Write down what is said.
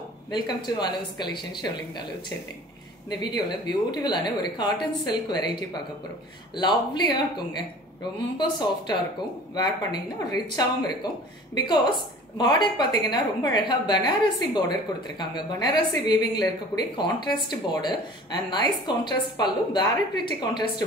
Welcome to Anu's Collection, Sholinganallur, Chennai. இந்த வீடியோவில் பியூட்டிஃபுல்லான ஒரு cotton silk variety பார்க்க போகிறோம். லவ்லியாக இருக்குங்க, ரொம்ப சாஃப்டாக இருக்கும். வேர் பண்ணிங்கன்னா ரிச்சாகவும் இருக்கும். Because border பார்த்தீங்கன்னா ரொம்ப அழகாக பனாரசி பார்டர் கொடுத்துருக்காங்க. பனாரசி வீவிங்கில் இருக்கக்கூடிய contrast border and nice contrast pallu, very pretty contrast.